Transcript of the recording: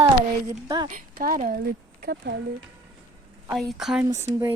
Bar, karalık, kapalı. Ay kaymasın böyle.